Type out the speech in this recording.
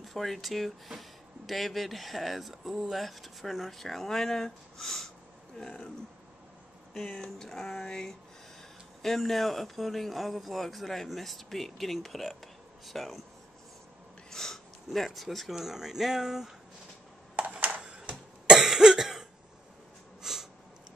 42. David has left for North Carolina. And I am now uploading all the vlogs that I missed getting put up. So that's what's going on right now.